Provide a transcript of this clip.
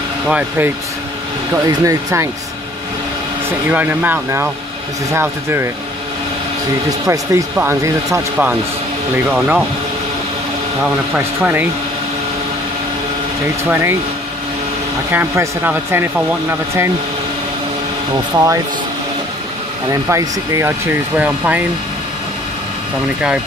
Right peeps, we've got these new tanks. Set your own amount now. This is how to do it. So you just press these buttons, these are touch buttons, believe it or not. So I want to press 20, 220. I can press another 10 if I want another 10 or 5s. And then basically I choose where I'm paying. So I'm going to go